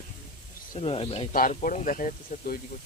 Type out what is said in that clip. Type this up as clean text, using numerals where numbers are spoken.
Sir. তারপরেও দেখা যাচ্ছে স্যার তৈরি করতে।